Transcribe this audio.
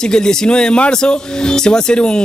Así que el 19 de marzo se va a hacer un